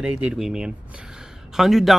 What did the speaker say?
Today, did we, man? $100.